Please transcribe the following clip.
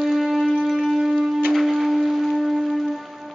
(no speech)